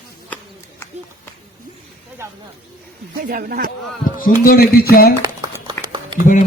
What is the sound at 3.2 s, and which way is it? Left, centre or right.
Speech, right.